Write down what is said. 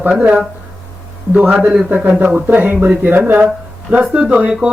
ಅಂದ್ರ ದೋಹಾದಲ್ಲಿರ್ತಕ್ಕಂಥ ಉತ್ತರ ಹೆಂಗ್ ಬರೀತೀರ ಅಂದ್ರ, ಪ್ರಸ್ತುತ ದೋಹೆ.